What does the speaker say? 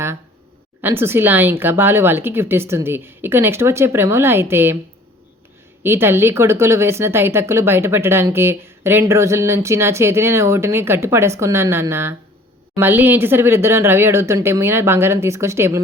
అని సుశీల ఇంకా బాలు వాళ్ళకి గిఫ్ట్ ఇస్తుంది. ఇక నెక్స్ట్ వచ్చే ప్రెమోలో అయితే ఈ తల్లి కొడుకులు వేసిన తైతక్కలు బయట పెట్టడానికి 2 రోజుల నుంచి నా చేతిని ఓటిని కట్టి పడేసుకున్నాను నాన్న. మళ్ళీ ఏం చేశారు వీరిద్దరు అని రవి అడుగుతుంటే మీనా బంగారం తీసుకొచ్చి టేబుల్.